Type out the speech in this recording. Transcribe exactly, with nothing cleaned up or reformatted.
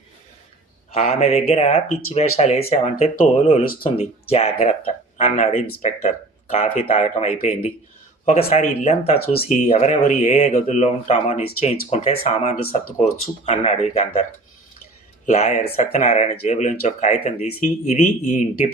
ఆమె దగ్గర పిచ్చి వేషాలు వేసావంటే తోలు ఒలుస్తుంది, జాగ్రత్త అన్నాడు ఇన్స్పెక్టర్. కాఫీ తాగటం అయిపోయింది. ఒకసారి ఇల్లంతా చూసి ఎవరెవరు ఏ ఏ గదుల్లో ఉంటామో నిశ్చయించుకుంటే సామాన్లు సర్దుకోవచ్చు అన్నాడు యుగంధర్. లాయర్ సత్యనారాయణ జేబులోంచి ఒక కాగితం తీసి, ఇది ఈ ఇంటి